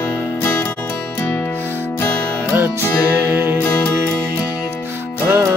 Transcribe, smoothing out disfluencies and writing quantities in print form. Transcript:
That saved a